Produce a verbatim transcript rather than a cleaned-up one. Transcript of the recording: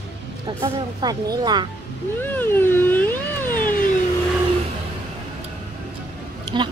Kakak yang vanila. Hmm. Enak.